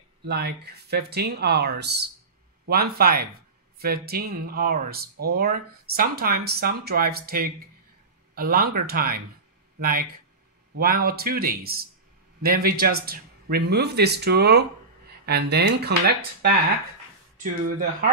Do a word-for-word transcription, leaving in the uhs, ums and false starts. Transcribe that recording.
Like fifteen hours, one five, fifteen hours, or sometimes some drives take a longer time, like one or two days. Then we just remove this tool and then connect back to the hard.